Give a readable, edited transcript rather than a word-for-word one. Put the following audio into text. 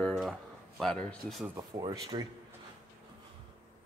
Ladders. This is the forestry.